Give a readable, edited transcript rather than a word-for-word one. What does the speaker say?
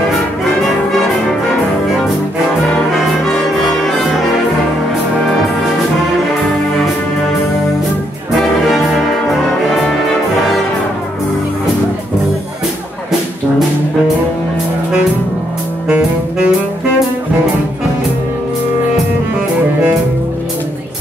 (no speech)